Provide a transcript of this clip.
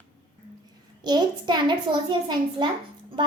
Eighth standard social சயின்ஸில்.